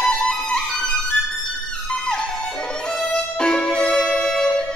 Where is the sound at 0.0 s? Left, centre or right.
Centre.